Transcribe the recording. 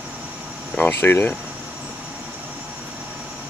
Y'all see that?